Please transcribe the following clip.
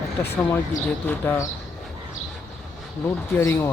একটা সময় কি, যেহেতু এটা লোড বিয়ারিং।